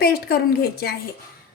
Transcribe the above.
Paste करून घ्यायची आहे.